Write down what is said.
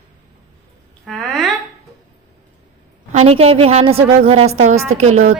आणि काय विहानं सगळं घर अस्ताव्यस्त केलं.